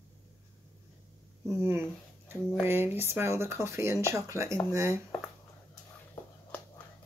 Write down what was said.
Can really smell the coffee and chocolate in there.